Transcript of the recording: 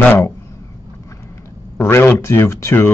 Now, relative to